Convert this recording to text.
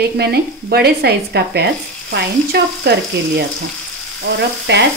एक मैंने बड़े साइज का प्याज फाइन चॉप करके लिया था। और अब प्याज।